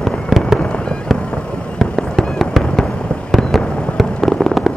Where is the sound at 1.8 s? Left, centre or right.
Centre.